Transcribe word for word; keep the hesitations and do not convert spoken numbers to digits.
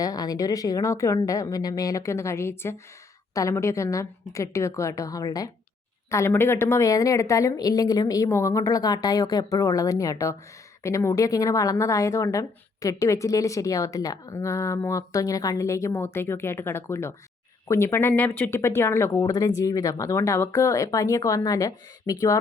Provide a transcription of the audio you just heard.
അതിൻ്റെ ഒരു ക്ഷീണമൊക്കെ ഉണ്ട്. പിന്നെ മേലൊക്കെ ഒന്ന് കഴിയിച്ച് തലമുടിയൊക്കെ ഒന്ന് കെട്ടി വെക്കുക കേട്ടോ അവളുടെ. തലമുടി കെട്ടുമ്പോൾ വേദന എടുത്താലും ഇല്ലെങ്കിലും ഈ മുഖം കൊണ്ടുള്ള കാട്ടായമൊക്കെ എപ്പോഴും ഉള്ളത് തന്നെയാണ് കേട്ടോ. പിന്നെ മുടിയൊക്കെ ഇങ്ങനെ വളർന്നതായതുകൊണ്ട് കെട്ടി വെച്ചില്ലെങ്കിൽ ശരിയാവത്തില്ല. മൊത്തം ഇങ്ങനെ കണ്ണിലേക്കും മുഖത്തേക്കും ഒക്കെ ആയിട്ട് കിടക്കുമല്ലോ. കുഞ്ഞിപ്പെണ്ണ് എന്നെ ചുറ്റിപ്പറ്റിയാണല്ലോ കൂടുതലും ജീവിതം. അതുകൊണ്ട് അവൾക്ക് പനിയൊക്കെ വന്നാൽ മിക്കവാറും.